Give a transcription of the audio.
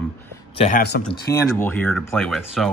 to have something tangible here to play with. So